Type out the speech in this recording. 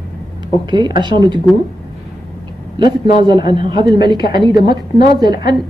Okay، عشان تقوم. لا تتنازل عنها، هذه الملكة عنيدة ما تتنازل عن.